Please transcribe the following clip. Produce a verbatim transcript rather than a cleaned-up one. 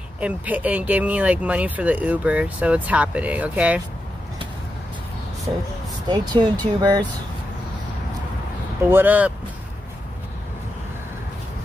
and pay, and gave me like money for the Uber. So it's happening, okay? So stay tuned, tubers. But what up?